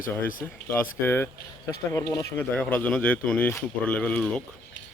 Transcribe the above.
হয়েছে। তো আজকে চেষ্টা করবো ওনার সঙ্গে দেখা করার জন্য, যেহেতু উনি উপরের লেভেলের লোক।